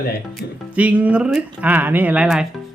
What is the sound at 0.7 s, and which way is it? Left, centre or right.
Speech, centre.